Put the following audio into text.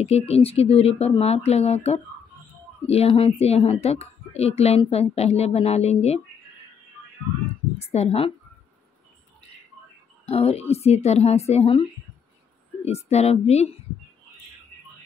1-1 inch की दूरी पर मार्क लगाकर यहाँ से यहाँ तक एक लाइन पहले बना लेंगे इस तरह। और इसी तरह से हम इस तरफ भी।